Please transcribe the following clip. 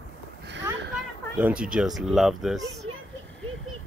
Don't you just love this?